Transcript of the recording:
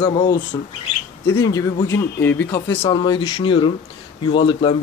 Ama olsun. Dediğim gibi bugün bir kafes almayı düşünüyorum. Yuvalıkla.